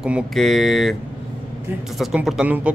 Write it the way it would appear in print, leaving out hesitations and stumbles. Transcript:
Como que te estás comportando un poco.